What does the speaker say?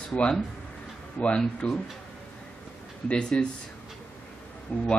1 1 2, this is 1.